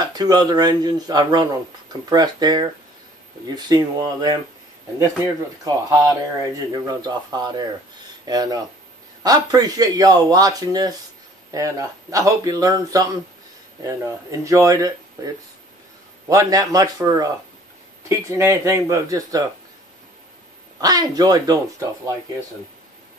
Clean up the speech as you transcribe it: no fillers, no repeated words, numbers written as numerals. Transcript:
Got two other engines I run on compressed air. You've seen one of them. And this here's what they call a hot air engine. It runs off hot air. And I appreciate y'all watching this. And I hope you learned something and enjoyed it. It's wasn't that much for teaching anything, but just I enjoy doing stuff like this. And